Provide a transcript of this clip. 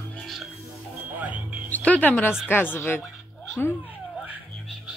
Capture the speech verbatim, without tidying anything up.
Что там рассказывает? М?